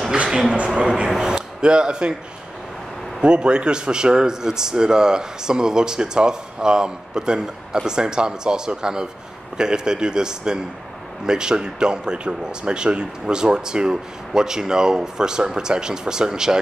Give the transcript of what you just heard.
For this game than for other games? Yeah, I think rule breakers for sure. Some of the looks get tough, but then at the same time, it's also kind of, okay, if they do this, then make sure you don't break your rules. Make sure you resort to what you know for certain protections, for certain checks.